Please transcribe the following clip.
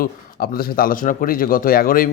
আপনাদের সাথে আলোচনা করি যে গত 11ই।